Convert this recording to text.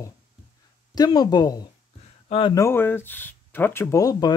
Dimmable. No, it's touchable, but